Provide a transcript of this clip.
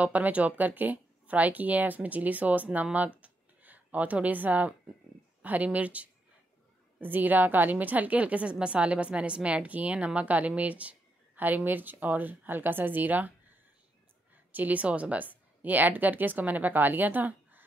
Chopper में chop करके fry किया है। उसमें चिली सॉस, नमक और थोड़ी सा हरी मिर्च, ज़ीरा, काली मिर्च, हल्के हल्के से मसाले बस मैंने इसमें ऐड किए हैं। नमक, काली मिर्च, हरी मिर्च और हल्का सा ज़ीरा, चिली सॉस, बस ये ऐड करके इसको मैंने पका लिया था।